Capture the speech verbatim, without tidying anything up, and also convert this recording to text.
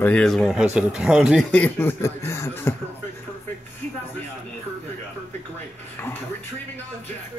Right here is where I started pounding. Perfect, perfect, perfect, perfect, great. Retrieving objects.